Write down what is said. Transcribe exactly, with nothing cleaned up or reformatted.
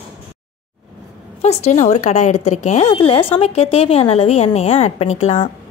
First நான் ஒரு கடாய் எடுத்திருக்கேன். அதில் சமைக்க தேவையான அளவு எண்ணெயை ஆட் பண்ணிக்கலாம்.